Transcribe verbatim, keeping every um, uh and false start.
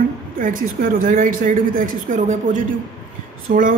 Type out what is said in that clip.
तो x square हो जाएगा राइट साइड में, तो एक्स स्क्वायर हो गया पॉजिटिव। सोलह।